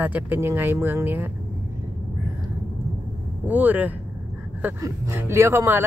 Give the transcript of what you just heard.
จะเป็นยังไงเมืองเนี้ย วู้เลย เลี้ยวเข้ามาแล้ว